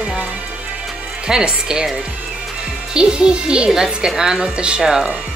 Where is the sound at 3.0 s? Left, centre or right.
Centre.